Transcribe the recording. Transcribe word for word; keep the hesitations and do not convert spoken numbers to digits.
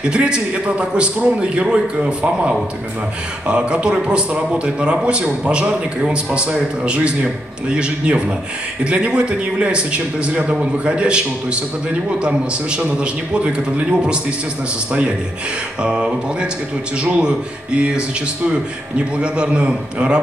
И третий — это такой скромный герой Фома, вот именно, который просто работает на работе, он пожарник, и он спасает жизни ежедневно. И для него это не является чем-то из ряда вон выходящего, то есть это для него там совершенно даже не подвиг, это для него просто естественное состояние. Выполнять эту тяжелую и зачастую неблагодарную работу.